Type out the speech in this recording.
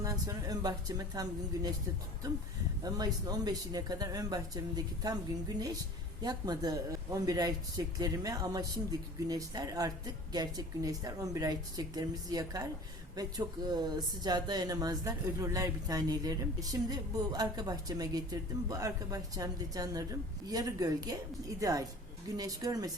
Ondan sonra ön bahçeme tam gün güneşte tuttum. Mayıs'ın 15'ine kadar ön bahçemdeki tam gün güneş yakmadı 11 ay çiçeklerimi ama şimdiki güneşler artık gerçek güneşler 11 ay çiçeklerimizi yakar ve çok sıcağa dayanamazlar, ölürler bir tanelerim. Şimdi bu arka bahçeme getirdim. Bu arka bahçemde canlarım yarı gölge ideal. Güneş görmese